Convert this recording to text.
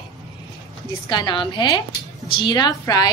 जिसका नाम है जीरा फ्राइड।